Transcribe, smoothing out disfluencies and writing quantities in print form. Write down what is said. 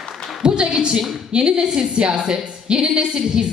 Bucak için yeni nesil siyaset, yeni nesil hizmet.